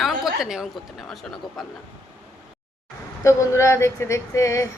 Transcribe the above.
ওরম করতে নেই, ওরম করতে নেই, আমার সোনা গোপাল না। তো বন্ধুরা, দেখতে দেখতে।